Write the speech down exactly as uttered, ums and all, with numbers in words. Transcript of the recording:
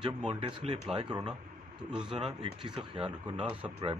जब मोनेटाइज के लिए अप्लाई करो ना, तो उस दौरान एक चीज़ का ख्याल रखो ना, सब्सक्राइब।